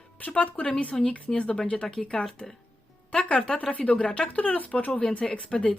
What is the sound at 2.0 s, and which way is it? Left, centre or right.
Speech, centre.